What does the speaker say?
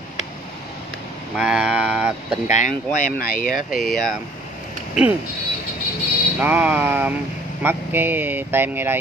Mà tình trạng của em này thì nó mất cái tem ngay đây.